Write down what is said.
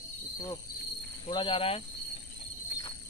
इसको तोड़ा जा रहा है।